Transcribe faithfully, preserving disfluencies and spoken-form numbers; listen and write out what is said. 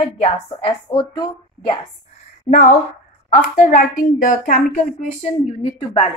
Gas. So S O two gas. Now, after writing the chemical equation, you need to balance.